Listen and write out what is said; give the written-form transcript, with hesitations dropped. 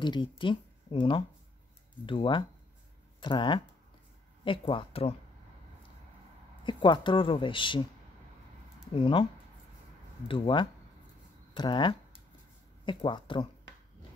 Diritti, 1, 2, 3 e 4 e 4 rovesci, 1, 2, 3 e 4.